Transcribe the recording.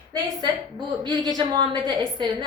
Neyse, bu Bir Gece Muhammed'e eserini